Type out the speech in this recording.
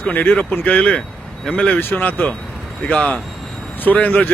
ಯಡಿಯೂರಪ್ಪನ ಕೈಯಲ್ಲಿ MLA Vishwanath ಈಗ ಸುರೇಂದ್ರ.